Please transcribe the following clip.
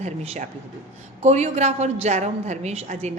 ધર્મેશે આપ્યું હતું. કોરિયોગ્રાફર જેરોમ ધર્મેશ આજે.